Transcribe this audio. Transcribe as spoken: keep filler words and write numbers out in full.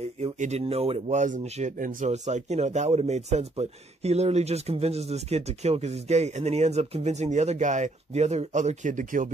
It, it didn't know what it was and shit. And so it's like, you know, that would have made sense. But he literally just convinces this kid to kill because he's gay. And then he ends up convincing the other guy, the other, other kid to kill.